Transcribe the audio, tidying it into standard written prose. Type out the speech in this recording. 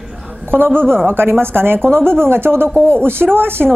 この部分分かりますかね。この部分がちょうどこう後ろ足の